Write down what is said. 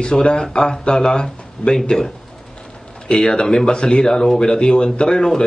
Horas hasta las 20 horas. Ella también va a salir a los operativos en terreno.